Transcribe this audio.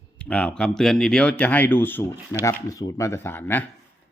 คำเตือนเดี๋ยวจะให้ดูสูตรนะครับ สูตรมาตรฐานนะ